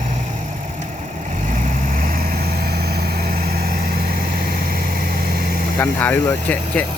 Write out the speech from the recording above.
Kan thali lo, cek, cek.